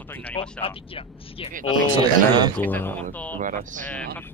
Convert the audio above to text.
そうやな。素晴らしい。